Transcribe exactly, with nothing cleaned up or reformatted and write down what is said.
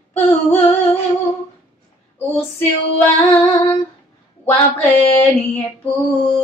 Pou ou, ou se wa, w ap renye pou.